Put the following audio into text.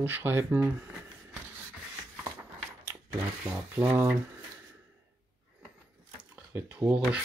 Schreiben. Bla bla bla. Rhetorisch.